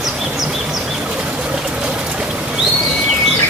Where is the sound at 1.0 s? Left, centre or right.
Right.